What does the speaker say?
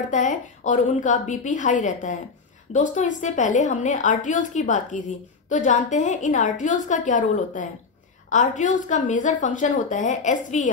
बढ़ता है और उनका बीपी हाई रहता है। दोस्तों, इससे पहले हमने आर्ट्रियोल्स की बात की थी, तो जानते हैं इन आर्ट्रियोल्स का क्या रोल होता है। आर्ट्रियोल्स का मेजर फंक्शन होता है SVR।